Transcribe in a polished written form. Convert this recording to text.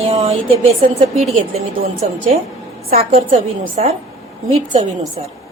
इथे बेसनचं पीठ घेतलं मी 2 चमचे, साखर चवीनुसार, मीठ चवीनुसार.